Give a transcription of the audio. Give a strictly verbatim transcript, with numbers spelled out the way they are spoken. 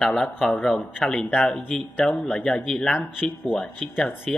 Tàu lá khò rồng cha lìn tao dị đông là do dị lan chỉ bùa chỉ chào xía.